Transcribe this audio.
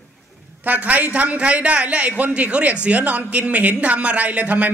ถ้าใครทำใครได้และไอ้คนที่เขาเรียกเสือนอนกินไม่เห็นทำอะไรเลยทำไม